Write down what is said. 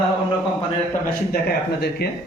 অন্য কোম্পানির একটা মেশিন দেখাই আপনাদেরকে।